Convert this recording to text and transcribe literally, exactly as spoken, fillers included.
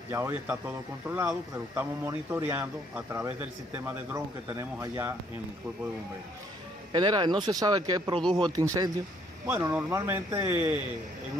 Ya hoy está todo controlado, pero estamos monitoreando a través del sistema de dron que tenemos allá en el Cuerpo de Bomberos. General, ¿no se sabe qué produjo este incendio? Bueno, normalmente en